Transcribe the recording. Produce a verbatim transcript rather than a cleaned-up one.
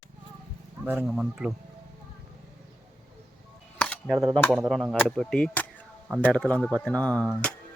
பாருங்க மண்புழு. இந்த இடத்துல தான் போன தடவை நாங்கள் அடுப்பட்டி அந்த இடத்துல வந்து பார்த்தீங்கன்னா.